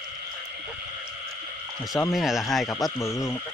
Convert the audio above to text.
Hồi sớm miếng này là hai cặp ếch bự luôn.